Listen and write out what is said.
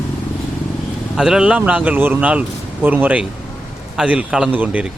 அதிலெல்லாம் நாங்கள் ஒரு நாள் ஒரு முறை அதில் கலந்து கொண்டிருக்கிறோம்.